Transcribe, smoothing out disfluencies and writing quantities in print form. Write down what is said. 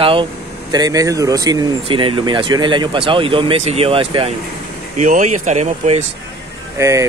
3 meses duró sin iluminación el año pasado y 2 meses lleva este año. Y hoy estaremos pues